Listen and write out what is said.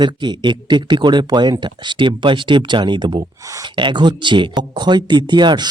একটি একটি করে point step by step জানিয়ে দেবো। এক হচ্ছে অক্ষয় তৃতীয়ার।